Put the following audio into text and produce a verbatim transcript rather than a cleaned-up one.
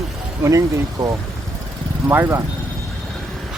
은행도 있고 마이반.